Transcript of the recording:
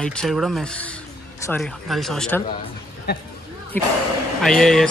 Right side కూడా mess, sorry girls hostel. IAS.